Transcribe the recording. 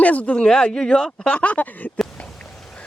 சுத்துதுங்க. ஐயோ.